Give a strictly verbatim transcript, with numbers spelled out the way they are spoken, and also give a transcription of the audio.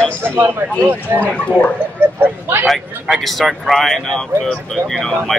I, I could start crying now, but, but you know, my.